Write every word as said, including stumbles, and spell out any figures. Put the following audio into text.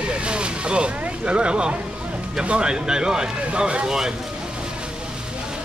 好不好？来来好不好？两包来，来包来，两包来，无来。